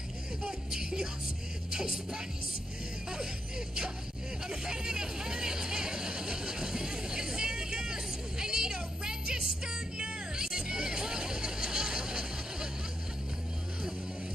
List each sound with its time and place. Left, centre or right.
0.5 s a sound: right
1.7 s music: right
3.1 s speech: right
4.5 s vehicle: right